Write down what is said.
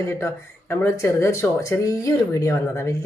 കേട്ടോ, നമ്മൾ ചെറിയൊരു വീഡിയോ വന്നതാണ്. വലിയ.